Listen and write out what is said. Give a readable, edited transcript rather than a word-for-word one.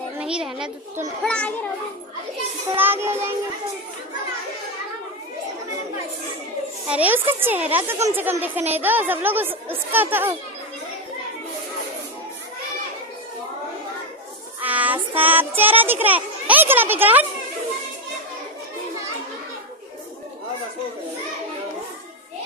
नहीं रहने दो, तुम थोड़ा आगे रहोगे, थोड़ा आगे हो जाएंगे तो। अरे उसका चेहरा तो कम से कम दिखने दो सब लोग। उसका तो आस्था चेहरा दिख रहा है। ए गला बिगड़ा।